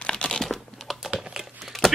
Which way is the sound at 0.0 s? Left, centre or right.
Centre.